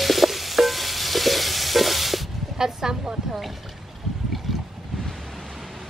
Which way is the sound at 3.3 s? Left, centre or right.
Centre.